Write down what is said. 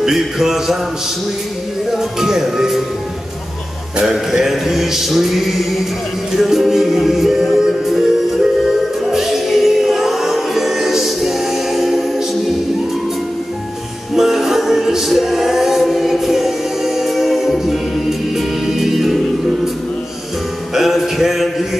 Because I'm sweet on candy, and candy sweet on me. She understands me, my understanding candy, and candy.